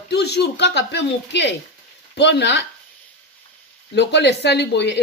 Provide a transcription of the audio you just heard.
Toujours kaka mpe moke, mpona lokola esali boye.